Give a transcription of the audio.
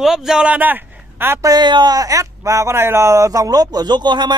Lốp Geoland đây, ATS, và con này là dòng lốp của Yokohama.